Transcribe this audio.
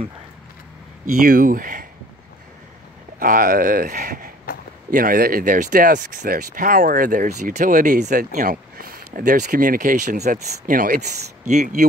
You know, there's desks, there's power, there's utilities, that, you know, there's communications. That's, you know, it's, you